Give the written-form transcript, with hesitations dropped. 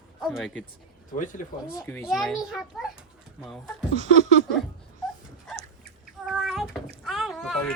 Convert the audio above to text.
Like it's Твой телефон? Squeeze my mouth. На полу.